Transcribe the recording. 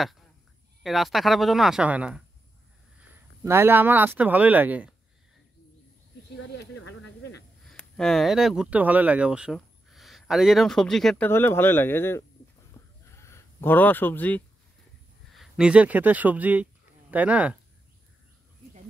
এই রাস্তা খারাপের জন্য আসা হয় না, নাইলে আমার আসতে ভালোই লাগে। হ্যাঁ, এটা ঘুরতে ভালোই লাগে অবশ্য। আর এই যেরকম সবজি ক্ষেতটা হলে ভালোই লাগে, এই যে ঘরোয়া সবজি, নিজের ক্ষেতের সবজি, তাই না?